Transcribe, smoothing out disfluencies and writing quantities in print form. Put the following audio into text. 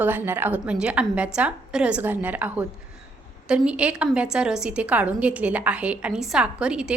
घालणार आहोत, म्हणजे आंब्याचा रस घालणार आहोत. तर मी एक आंब्याचा रस इथे काढून घेतलेला आहे आणि साखर इथे.